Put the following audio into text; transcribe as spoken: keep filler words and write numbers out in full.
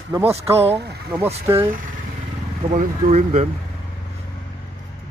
Namaskar, namaste. Come on, let's go in then.